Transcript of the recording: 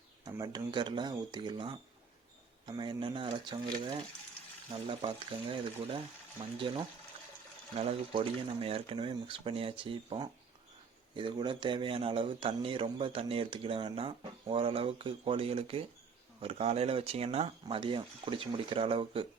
நம்ம ட்ரிங்கரில் ஊற்றிக்கலாம். நம்ம என்னென்ன அரைச்சோங்கிறத நல்லா பார்த்துக்கோங்க. இது கூட மஞ்சளும் மிளகு பொடியும் நம்ம ஏற்கனவே மிக்ஸ் பண்ணியாச்சு. இப்போ இது கூட தேவையான அளவு தண்ணி, ரொம்ப தண்ணி எடுத்துக்கிட வேண்டாம். ஓரளவுக்கு கோழிகளுக்கு ஒரு காலையில் வச்சிங்கன்னா மதியம் குடிச்சு முடிக்கிற அளவுக்கு.